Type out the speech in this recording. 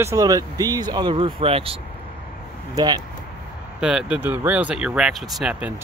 Just a little bit, these are the roof racks that the rails that your racks would snap into.